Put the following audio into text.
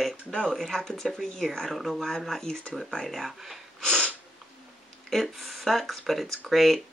No, it happens every year. I don't know why I'm not used to it by now. It sucks, but it's great.